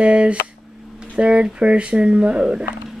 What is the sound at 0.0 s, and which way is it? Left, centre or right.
Speech, right.